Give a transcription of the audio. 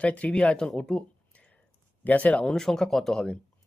3V আয়তন O2 গ্যাসের অণুসংখ্যা কত হবে?